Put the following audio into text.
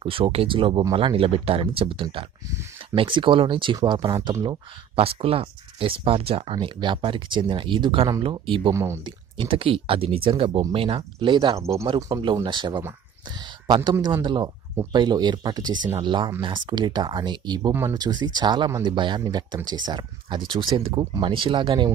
షోకేజీలో బొమ్మలా నిలబెట్టారని చెబుతుంటారు. మెక్సికోలోని చిహువా ప్రాంతంలో పస్కులా ఎస్పార్జా అనే వ్యాపారికి చెందిన ఈ దుకాణంలో ఈ బొమ్మ ఉంది. ఇంతకీ అది నిజంగా బొమ్మేనా లేదా బొమ్మ రూపంలో ఉన్న శవమా? 1930లో ఏర్పాటు చేసిన లా మ్యాస్కులిటా అనే ఈ బొమ్మను చూసి చాలామంది భయాన్ని వ్యక్తం చేశారు. అది చూసేందుకు మనిషిలాగానే.